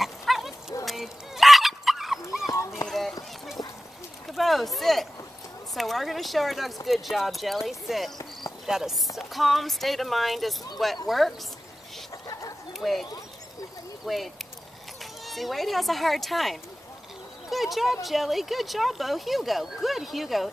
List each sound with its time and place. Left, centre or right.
0.0 s goat: centre
0.8 s dog: centre
2.9 s run: centre
4.3 s a sound: centre
5.8 s speech: centre
12.3 s chicken: left
12.7 s speech: centre
14.0 s speech: centre